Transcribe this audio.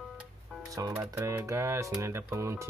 Pasang baterai ya guys. Ini ada pengunci.